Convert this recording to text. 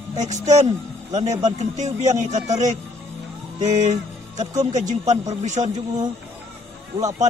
Extend lane ban kyntiew biang ïa ka tarik. Te katkum ka jingpan permission jong u, u la pan.